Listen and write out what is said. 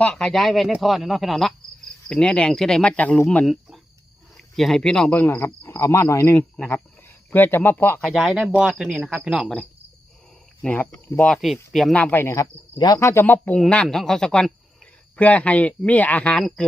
าะขยายไว้ในท่อนี่เนาะพี่น้องเนาะ เป็นแหนแดงที่ได้มาจากหลุมมัน ที่ให้พี่น้องเบิ่งนะครับ เอามาหน่อยนึงนะครับ เพื่อจะมาเพาะขยายในบ่อตัวนี้นะครับ พี่น้องบัดนี้ นี่ครับ บ่อที่เตรียมน้ำไว้นี่ครับ เดี๋ยวเขาจะมาปรุงน้ำของเขาซะก่อน เพื่อให้มีอาหารเกิด